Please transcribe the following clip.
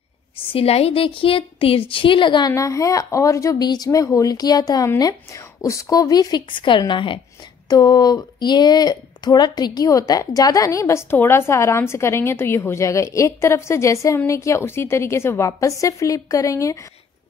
सिलाई देखिए तिरछी लगाना है और जो बीच में होल किया था हमने उसको भी फिक्स करना है। तो ये थोड़ा ट्रिकी होता है, ज़्यादा नहीं, बस थोड़ा सा आराम से करेंगे तो ये हो जाएगा। एक तरफ से जैसे हमने किया उसी तरीके से वापस से फ्लिप करेंगे।